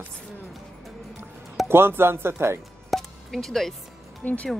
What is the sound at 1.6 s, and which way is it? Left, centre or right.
Speech, right.